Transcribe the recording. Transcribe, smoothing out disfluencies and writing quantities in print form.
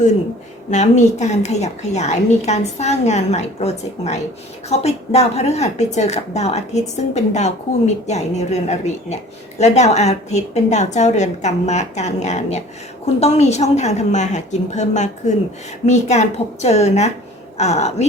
นนะมีการขยับขยาย มีการสร้างงานใหม่โปรเจกต์ใหม่ เขาไปดาวพฤหัสไปเจอกับดาวอาทิตย์ ซึ่งเป็นดาวคู่มิตรใหญ่ในเรือนอริเนี่ย และดาวอาทิตย์เป็นดาวเจ้าเรือนกรรมะการงานเนี่ย คุณต้องมีช่องทางทำมาหากินเพิ่มมากขึ้น มีการพบเจอนะ ว